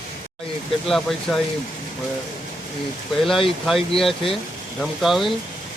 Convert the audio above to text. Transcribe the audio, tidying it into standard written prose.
એ કેટલા પૈસા એ પહેલાં એ ખાઈ ગયા છે ધમકાવીને.